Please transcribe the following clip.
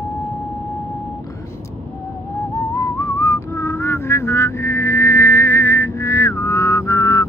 (no speech)